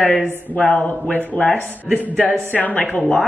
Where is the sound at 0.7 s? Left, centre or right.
Left.